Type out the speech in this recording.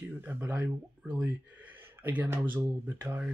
But I really, again, I was a little bit tired.